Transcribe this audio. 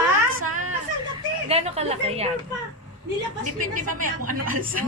Sa. Gano'ng kalaki yan? Depende mamaya kung ano alsa.